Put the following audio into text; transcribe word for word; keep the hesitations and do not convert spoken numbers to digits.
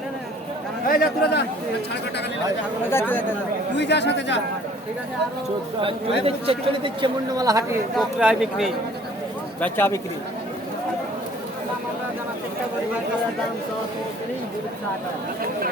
এই যা, তোরা যা। তুই যা, সাথে যা। চলে দিচ্ছে, চলে দিচ্ছে মুন্ডমালা হাটে বকরা বিক্রি, বেচা বিক্রি।